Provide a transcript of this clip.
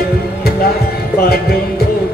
Mula padum.